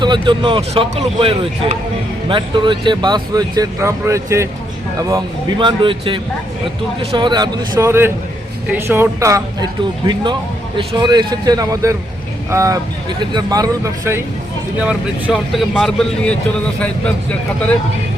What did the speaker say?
চলার জন্য সকল উপায় রয়েছে, মেট্রো রয়েছে, বাস রয়েছে, ট্রাম রয়েছে এবং বিমান রয়েছে। তুর্কি শহরে, আধুনিক শহরে এই শহরটা একটু ভিন্ন। এই শহরে এসেছেন আমাদের এখানকার মার্বেল ব্যবসায়ী, তিনি আমার শহর থেকে মার্বেল নিয়ে চলে যান সাইদ কাতারে।